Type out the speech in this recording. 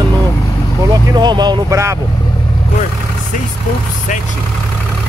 Colou aqui no Romão, no Brabo. Por 6.7.